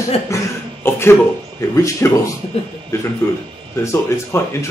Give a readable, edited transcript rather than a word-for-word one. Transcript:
Of kibble. Okay, which kibble? Different food. So it's quite interesting.